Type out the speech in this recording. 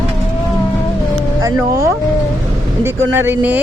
Ano? Hindi ko narinig.